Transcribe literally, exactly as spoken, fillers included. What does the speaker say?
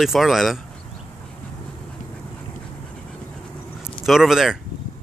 Far, Lila. Throw it over there.